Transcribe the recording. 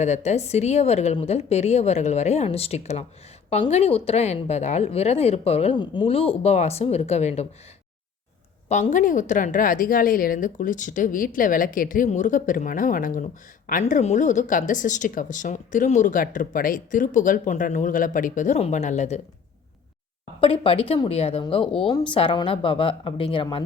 விரதத்தை சிறியவர்கள் முதல் பெரியவர்கள் வரை அனுஷ்டிக்கலாம். பங்குனி உத்திரம் என்பதால் விரதம் இருப்பவர்கள் முழு உபவாசம் இருக்க வேண்டும். பங்குனி உத்திரம் அன்று அதிகாலையில் எழுந்து குளிச்சுட்டு வீட்டில் விளக்கேற்றி முருகப்பெருமானை வணங்கணும். அன்று முழுவதும் கந்தசஷ்டி கவசம், திருமுருகாற்றுப்படை, திருப்புகழ் போன்ற நூல்களை படிப்பது ரொம்ப நல்லது. அப்படி படிக்க முடியாதவங்க ஓம் சரவண பவ அப்படிங்கிற.